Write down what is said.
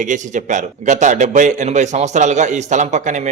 తెగేసి చెప్పారు. గత 70-80 సంవత్సరాలుగా ఈ స్థలం పక్కనే.